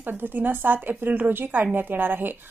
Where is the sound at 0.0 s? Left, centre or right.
Right.